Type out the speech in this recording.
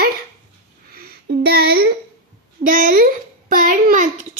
दल पर मत।